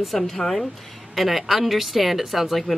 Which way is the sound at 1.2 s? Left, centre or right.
Centre.